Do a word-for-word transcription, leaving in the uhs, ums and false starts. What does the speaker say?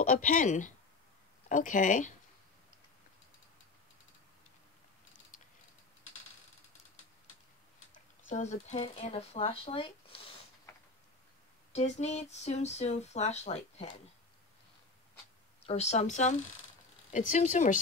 A pen. Okay. So it's a pen and a flashlight. Disney Tsum Tsum flashlight pen. Or Tsum Tsum. It's Tsum Tsum or